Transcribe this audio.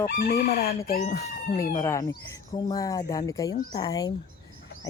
Kung madami kayong time,